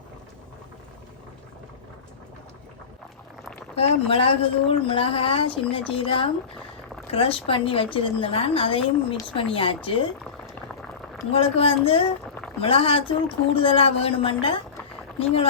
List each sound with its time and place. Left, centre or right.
3.8 s speech: centre
11.3 s speech: centre